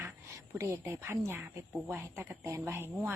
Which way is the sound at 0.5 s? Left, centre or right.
Right.